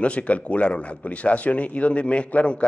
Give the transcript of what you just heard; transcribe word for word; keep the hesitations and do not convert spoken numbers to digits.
No se calcularon las actualizaciones y donde mezclaron.